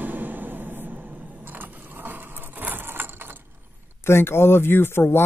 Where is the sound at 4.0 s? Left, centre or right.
Left.